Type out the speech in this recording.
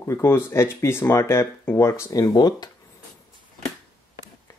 Because HP Smart App works in both.